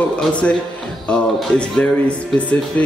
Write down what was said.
I would say. It's very specific.